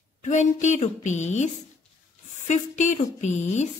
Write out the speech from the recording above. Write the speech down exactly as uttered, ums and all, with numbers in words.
twenty rupees, fifty rupees.